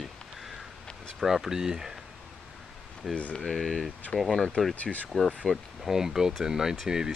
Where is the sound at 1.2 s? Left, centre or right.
Centre.